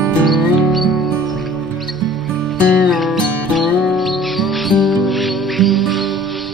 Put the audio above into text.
(no speech)